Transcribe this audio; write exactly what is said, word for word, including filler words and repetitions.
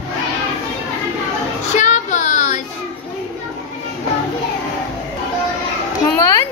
शाबाश। Mohammad.